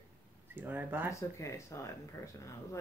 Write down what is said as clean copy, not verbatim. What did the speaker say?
So you know what I bought? It's okay. I saw it in person and I was like,